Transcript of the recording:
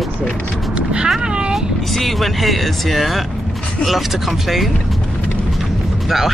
Hi. You see when haters, yeah, love to complain, that'll